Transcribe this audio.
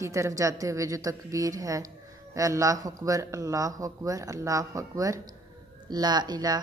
की तरफ जाते हुए जो तकबीर है, अल्लाह अकबर, अल्लाह अकबर, अल्लाह अकबर, ला इलाहा।